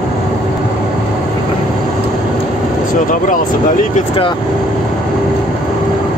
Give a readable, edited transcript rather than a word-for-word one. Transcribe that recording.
Все, добрался до Липецка.